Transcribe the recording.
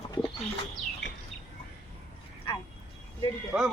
আয়, রেডি।